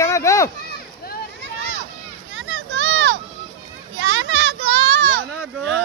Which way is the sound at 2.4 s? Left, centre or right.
Right.